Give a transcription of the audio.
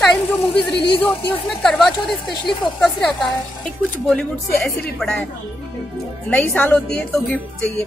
Time जो movies release होती है उसमें करवा चौथ स्पेशली फोकस रहता है। कुछ बॉलीवुड से ऐसे भी पड़ा है, नई साल होती है तो गिफ्ट चाहिए।